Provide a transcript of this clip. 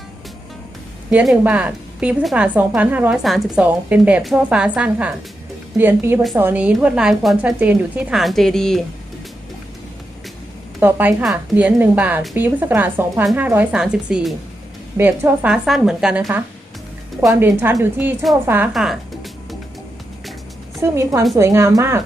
เหรียญ1บาท ปีพุทธศักราช 2532 เป็นแบบช่อฟ้าสั้นค่ะ เหรียญปีพศนี้ลวดลายความชัดเจนอยู่ที่ฐานเจดีย์ ต่อไปค่ะ เหรียญ1บาท ปีพุทธศักราช 2534 แบบช่อฟ้าสั้นเหมือนกันนะคะ ความเด่นชัดอยู่ที่ช่อฟ้าค่ะ ซึ่งมีความสวยงามมาก